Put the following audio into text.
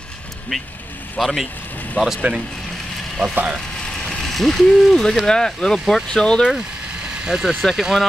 Meat. A lot of meat, a lot of spinning, a lot of fire. Woohoo, look at that little pork shoulder. That's our second one.